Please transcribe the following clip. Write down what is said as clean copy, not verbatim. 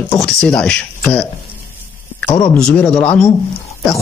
أخت السيدة عائشة. فعروة بن الزبير رضي الله عنه.